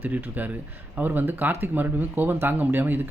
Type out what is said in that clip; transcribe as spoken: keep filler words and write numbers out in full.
திட்டிட்டு இருக்காரு. அவர் வந்து கார்த்திக் மறுபடியும் கோபம் தாங்க முடியாமல் இதுக்கு.